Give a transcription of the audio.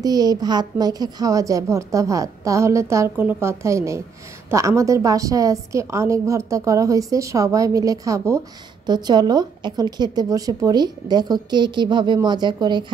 এই ভাত মাইখা খাওয়া যায়, ভর্তা ভাত, তাহলে তার কোনো কথাই নেই। তো আমাদের বাসায় আজকে অনেক ভর্তা করা হয়েছে, সবাই মিলে খাবো। তো চলো এখন খেতে বসে পড়ি, দেখো কে কিভাবে মজা করে।